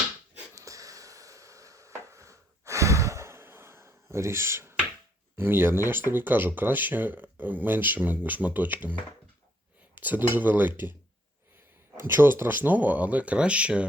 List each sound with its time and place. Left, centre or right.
0.5 s a sound: right
2.0 s sigh: right
5.4 s speech: right
11.9 s speech: right